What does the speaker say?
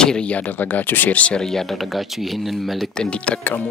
Share እያደረጋችሁ፣ share share እያደረጋችሁ ይህንን መልእክት እንዲጠቀሙ።